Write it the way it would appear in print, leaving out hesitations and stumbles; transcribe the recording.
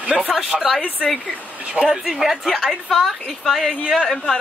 Mit fast 30. Ich hoffe, ich werd hier einfach, ich war ja hier im